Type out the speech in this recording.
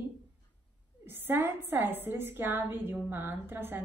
Senza essere schiavi di un mantra, senza